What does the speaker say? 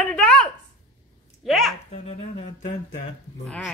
Yeah. Dun, dun, dun, dun, dun, dun. All right.